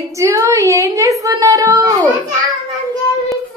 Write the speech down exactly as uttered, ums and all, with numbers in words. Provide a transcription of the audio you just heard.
ఏం చేస్తున్నారు?